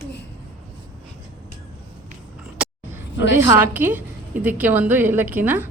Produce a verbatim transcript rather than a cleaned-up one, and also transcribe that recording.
ನೋಡಿ, ಹಾಕಿ ಇದಕ್ಕೆ ಒಂದು ಏಲಕ್ಕಿನ.